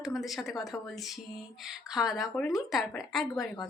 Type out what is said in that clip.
তোমাদের সাথে কথা বলছি। খাওয়া দাওয়া করে নিই, তারপরে একবারে কথা।